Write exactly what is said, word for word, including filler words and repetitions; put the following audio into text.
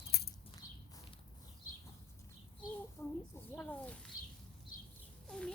โอ้ตรงนี้สุกเยอะเลย ตรงนี้